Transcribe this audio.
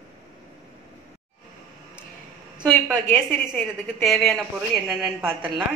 So இப்போ கேசரி செய்கிறதுக்கு தேவையான பொருள் என்னென்னு பார்த்துடலாம்.